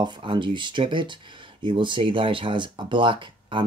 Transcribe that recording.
Off and you strip it, you will see that it has a black and